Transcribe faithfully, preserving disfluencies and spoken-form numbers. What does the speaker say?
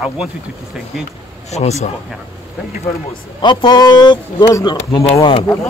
I want you to disengage Sure, sir. From here. Thank you very much, sir. Up, governor. Number one.